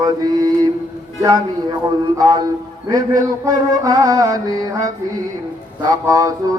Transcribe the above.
Kadim Jamiul আলমি feel কুরআনি Hakim তাকাসুর।